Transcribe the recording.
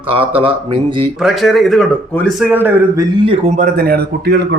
കാത്തള, മിഞ്ചി. പ്രേക്ഷകരെ, ഇത് കണ്ടു, കൊലുസുകളുടെ ഒരു വലിയ കൂമ്പാരം തന്നെയാണ്. കുട്ടികൾക്കുള്ള.